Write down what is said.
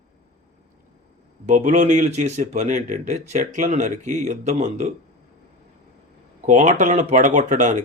బబులోనీయులు చేసే పని ఏంటంటే చెట్లను నరికి యుద్ధమందు కోటలను పడగొట్టడానికి.